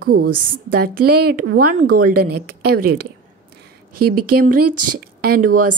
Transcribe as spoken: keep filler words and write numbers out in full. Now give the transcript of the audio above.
Goose that laid one golden egg every day. He became rich and was